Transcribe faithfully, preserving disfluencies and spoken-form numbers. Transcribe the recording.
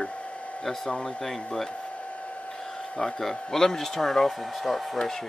That's the only thing, but like, uh, well, let me just turn it off and start fresh here.